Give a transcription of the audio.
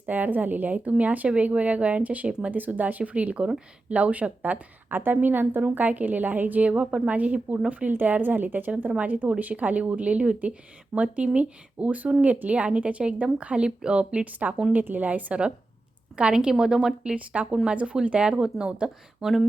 तयार झालेली आहे. तुम्ही अशा वेगवेगळ्या गळ्यांच्या शेपमध्ये सुद्धा अशी फ्रिल करून लावू शकतात. आता मी नंतरून काय केलेलं आहे, जेव्हा पण माझी ही पूर्ण फ्रिल तयार झाली त्याच्यानंतर माझी थोडीशी खाली उरलेली होती, मग ती मी उसून घेतली आणि त्याच्या एकदम खाली प्लीट्स टाकून घेतलेल्या आहे सरळ, कारण की मधोमध प्लीट्स टाकून माझं फुल तयार होत नव्हतं म्हणून.